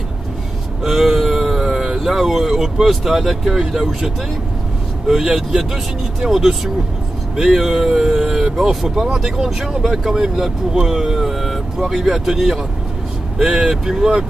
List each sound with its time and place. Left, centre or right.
0.8 s a sound: centre
2.0 s speech: centre
5.0 s speech: centre